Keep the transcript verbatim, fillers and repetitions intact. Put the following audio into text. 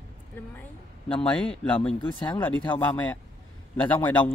Năm mấy? Năm mấy là mình cứ sáng là đi theo ba mẹ là ra ngoài đồng.